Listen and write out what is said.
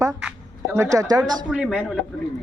Pa? Nagcha-charge? Wala problema yan, wala problema.